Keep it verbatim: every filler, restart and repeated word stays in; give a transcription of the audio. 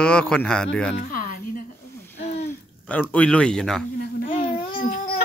อคนหาเดือน ขานี่นะคะ อุ้ยลุยอยู่เนาะ นะคุณนะ